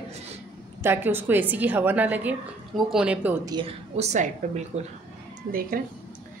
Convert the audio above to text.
ताकि उसको एसी की हवा ना लगे। वो कोने पे होती है उस साइड पे बिल्कुल, देख रहे हैं।